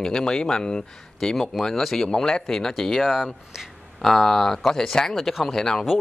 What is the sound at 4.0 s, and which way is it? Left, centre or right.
Speech, centre.